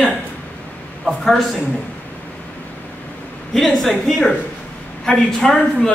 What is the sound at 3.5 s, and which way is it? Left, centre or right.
A woman's voice, centre.